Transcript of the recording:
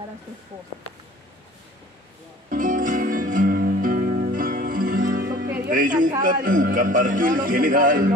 A su esposa. De Yucapuca partió el general.